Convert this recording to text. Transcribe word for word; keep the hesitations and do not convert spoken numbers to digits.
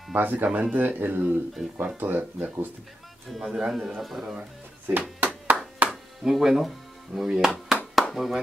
Básicamente el, el cuarto de, de acústica. El más grande, ¿verdad? Para Sí. Muy bueno. Muy bien. Muy bueno.